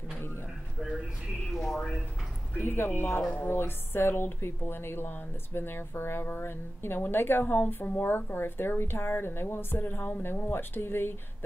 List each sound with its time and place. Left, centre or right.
0.7 s a sound: centre
1.5 s speech: centre
2.6 s speech: left
3.2 s a woman's voice: centre
3.4 s speech: left